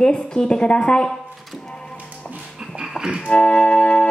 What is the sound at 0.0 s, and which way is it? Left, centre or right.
Speech, left.